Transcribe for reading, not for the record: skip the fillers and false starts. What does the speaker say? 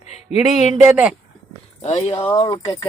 ಇಡೀ ಇಂಡಿಯಾನೇ. ಅಯ್ಯೋ, ಅವಳ.